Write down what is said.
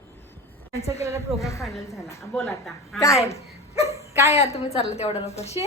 Cancel केलेला programme final झाला. बोल आता. हा, काय काय यार, तुम्ही चाललं तेवढं लवकर?